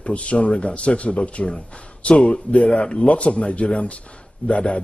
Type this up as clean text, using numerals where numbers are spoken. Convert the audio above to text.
Prostitution ring and sex seduction ring. So there are lots of Nigerians that are